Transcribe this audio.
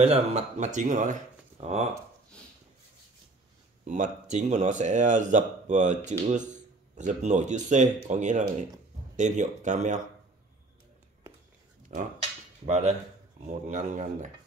Đấy là mặt mặt chính của nó này. Đó. Mặt chính của nó sẽ dập nổi chữ C, có nghĩa là tên hiệu Camel. Đó. Và đây một ngăn ngăn này.